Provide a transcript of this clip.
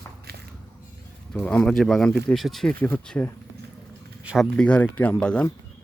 তো আমরা যে বাগানটিতে এসেছি এটি হচ্ছে 7 বিঘার একটি আম বাগান।